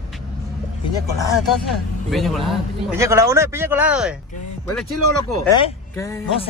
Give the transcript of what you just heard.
Piña colada, entonces. Piña colada. Piña colada, una de piña colada, güey. ¿Huele chilo, loco? ¿Eh? ¿Qué? No sé.